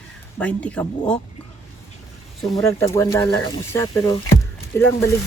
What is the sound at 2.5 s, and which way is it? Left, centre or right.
Speech, centre.